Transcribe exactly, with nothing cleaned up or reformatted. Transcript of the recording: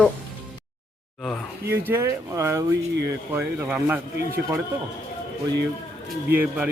কি হয়েছে, আহ, ওই কয়- রান্না ইসে করে তো ওই বিয়ে বাড়ি।